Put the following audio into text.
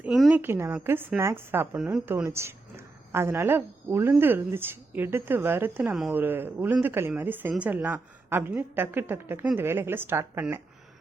இன்றைக்கி நமக்கு ஸ்நாக்ஸ் சாப்பிட்ணுன்னு தோணுச்சு. அதனால் உளுந்து இருந்துச்சு, எடுத்து வறுத்து நம்ம ஒரு உளுந்து களி மாதிரி செஞ்சிடலாம் அப்படின்னு டக்கு டக்கு டக்குன்னு இந்த வேலைகளை ஸ்டார்ட் பண்ணேன்.